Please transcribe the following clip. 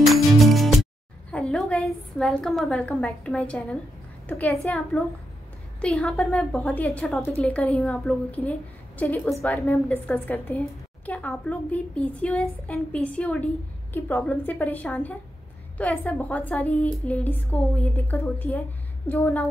Hello guys, welcome और welcome back to my channel. तो कैसे हैं आप लोग? तो यहाँ पर मैं बहुत ही अच्छा टॉपिक लेकर आई हूँ आप लोगों के लिए। चलिए उस बारे में हम डिस्कस करते हैं। क्या आप लोग भी PCOS and PCOD की प्रॉब्लम से परेशान हैं? तो ऐसा बहुत सारी लेडीज़ को ये दिक्कत होती है जो ना।